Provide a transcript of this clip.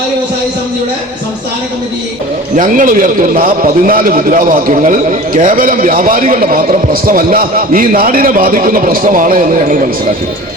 വ്യവസായി സമിതിയുടെ സംസ്ഥാന കമ്മിറ്റി. ഞങ്ങൾ ഉയർത്തുന്ന 14 മുദ്രാവാക്യങ്ങൾ കേവലം വ്യാപാരികളുടെ മാത്രം പ്രശ്നമല്ല, ഈ നാടിനെ ബാധിക്കുന്ന പ്രശ്നമാണ് എന്ന് ഞങ്ങൾ മനസ്സിലാക്കി.